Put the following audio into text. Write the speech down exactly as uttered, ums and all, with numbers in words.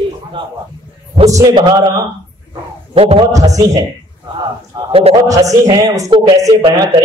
हुस्न बहारा वो बहुत हसी है, वो बहुत हसी है, उसको कैसे बयां करें।